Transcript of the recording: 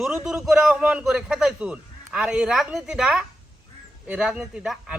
দূর দূর করে অপমান করে খেতাইছুন। আর এই রাজনীতিটা।